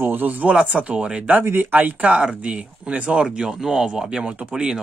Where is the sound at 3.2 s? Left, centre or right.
Centre.